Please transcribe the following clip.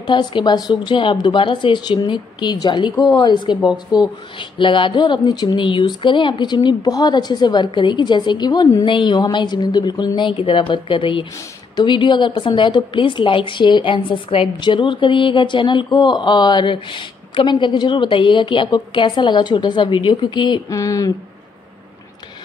था। इसके बाद सूख जाए, आप दोबारा से इस चिमनी की जाली को और इसके बॉक्स को लगा दें और अपनी चिमनी यूज़ करें। आपकी चिमनी बहुत अच्छे से वर्क करेगी, जैसे कि वो नई हो। हमारी चिमनी तो बिल्कुल नई की तरह वर्क कर रही है। तो वीडियो अगर पसंद आए तो please like, share and subscribe ज़रूर करिएगा चैनल को, और कमेंट करके ज़रूर बताइएगा कि आपको कैसा लगा छोटा सा वीडियो, क्योंकि।